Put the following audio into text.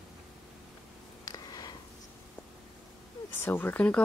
So we're going to go